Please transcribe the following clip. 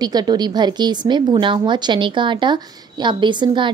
कटोरी भर के इसमें भुना हुआ चने का आटा या बेसन का।